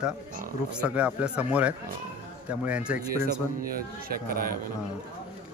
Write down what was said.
Proof सगळे आपल्या समोर आहेत, त्यामुळे यांचा एक्सपिरियन्स ये सब पण हमने चेक कराया हुआ है ना। हां.